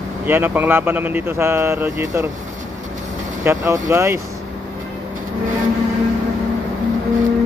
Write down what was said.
Yan ang panglaban naman dito sa radiator. Shout out guys.